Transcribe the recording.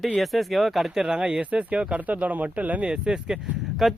எஸ்எஸ்கேவை கடத்திடுறாங்க. எஸ்எஸ்கேவை கடத்துறதோட மட்டும் இல்லாமல் எஸ்எஸ்கே.